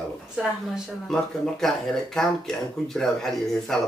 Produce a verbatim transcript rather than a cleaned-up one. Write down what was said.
Sax, maasha Allah. Marka markaan helay kaamkii aan ku jiraa, waxaa la yidhi heesaa la.